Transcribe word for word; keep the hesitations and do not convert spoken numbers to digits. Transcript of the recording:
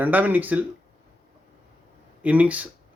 രണ്ടാം ഇന്നിങ്സിൽ ഇന്നിങ്സ്.